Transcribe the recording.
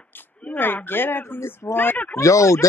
You better get at these boys. Nigga, Creek was Yo,